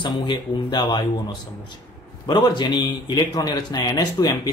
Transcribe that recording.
સમૂહ એ ઉમદા વાયુઓનો સમૂહ છે, બરોબર? જેની ઇલેક્ટ્રોનની રચના NS2 MP.